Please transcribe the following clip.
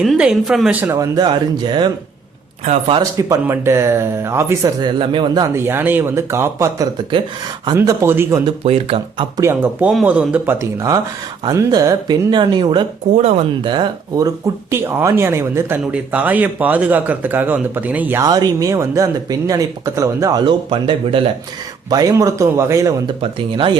இந்த இன்ஃபர்மேஷனை வந்து அறிஞ்ச forest department officers எல்லாமே வந்து அந்த யானையை வந்து காப்பாற்றுறதுக்கு அந்த பகுதிக்கு வந்து போயிருக்காங்க. அப்படி அங்கே போகும்போது வந்து பார்த்தீங்கன்னா அந்த பெண் யானையோட கூட வந்த ஒரு குட்டி ஆண் யானை வந்து தன்னுடைய தாயை பாதுகாக்கிறதுக்காக வந்து பார்த்தீங்கன்னா யாரையுமே வந்து அந்த பெண் யானை பக்கத்தில் வந்து அலோவ் பண்ண விடலை. பயமுறுத்தும் வகையில் வந்து பார்த்தீங்கன்னா.